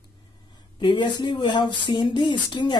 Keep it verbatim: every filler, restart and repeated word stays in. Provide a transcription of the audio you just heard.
Previously we have seen the string.